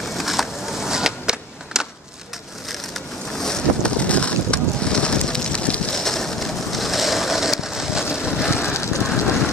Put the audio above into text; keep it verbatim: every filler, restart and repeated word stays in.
(no speech)